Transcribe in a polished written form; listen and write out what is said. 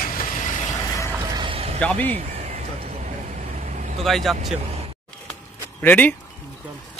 যাবি তো গাই যাচ্ছে। রেডি?